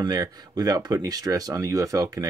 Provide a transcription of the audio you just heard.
There without putting any stress on the UFL connector.